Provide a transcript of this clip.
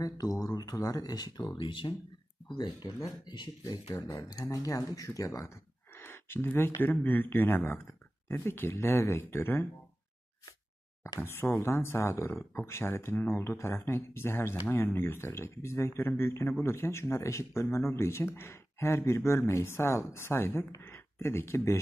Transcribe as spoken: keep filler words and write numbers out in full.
Ve doğrultuları eşit olduğu için bu vektörler eşit vektörlerdir. Hemen geldik şuraya baktık. Şimdi vektörün büyüklüğüne baktık. Dedi ki L vektörü, bakın soldan sağa doğru ok işaretinin olduğu taraf neydi? Bize her zaman yönünü gösterecek. Biz vektörün büyüklüğünü bulurken şunlar eşit bölmeli olduğu için her bir bölmeyi saydık. Dedik ki beş.